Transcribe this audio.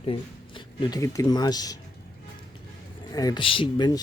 আপনি 2 থেকে 3 মাস এটা শিখবেন।